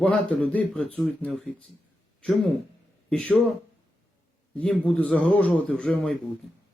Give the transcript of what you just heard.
Багато людей працюють неофіційно. Чому? І що їм буде загрожувати вже в майбутньому?